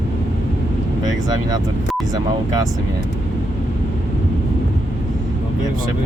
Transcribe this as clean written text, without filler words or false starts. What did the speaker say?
Bo egzaminator za mało kasy mnie nie No bywa.